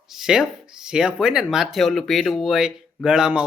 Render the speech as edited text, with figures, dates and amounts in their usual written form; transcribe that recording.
Chef હોય ને, માથે ઓલું પહેરવું હોય, ગળામાં.